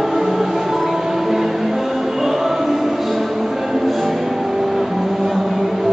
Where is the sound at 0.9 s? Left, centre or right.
Centre.